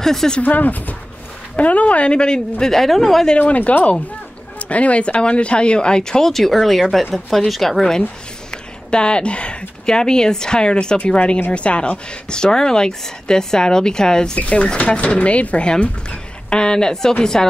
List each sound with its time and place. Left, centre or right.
0.0 s speech: centre
0.4 s speech: left
2.6 s speech: centre
3.3 s speech: left; by 7.8 s centre
8.5 s speech: left
14.4 s speech: left